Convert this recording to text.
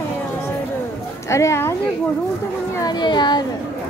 अरे यार, ये फोटो तो नहीं आ रही है यार।